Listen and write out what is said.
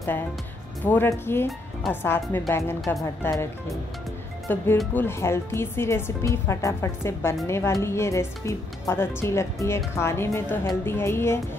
है वो रखिए और साथ में बैंगन का भरता रखिए। तो बिल्कुल हेल्थी सी रेसिपी, फटाफट से बनने वाली ये रेसिपी बहुत अच्छी लगती है खाने में, तो हेल्दी है ही है।